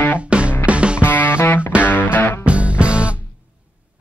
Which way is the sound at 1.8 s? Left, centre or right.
Left.